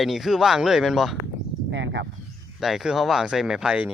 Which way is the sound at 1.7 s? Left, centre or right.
Right.